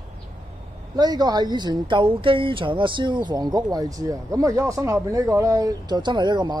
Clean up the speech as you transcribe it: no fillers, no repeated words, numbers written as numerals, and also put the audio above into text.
呢個係以前舊機場嘅消防局位置啊！咁啊，而家我身後邊呢個咧就真係一個碼。